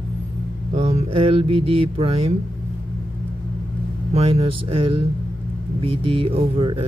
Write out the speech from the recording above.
LBD prime minus LBD over